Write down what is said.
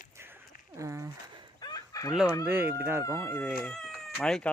உள்ளே வந்து இப்படி தான் இருக்கும். இது மழை.